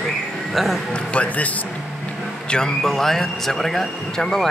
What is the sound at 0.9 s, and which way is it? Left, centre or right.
Speech, centre.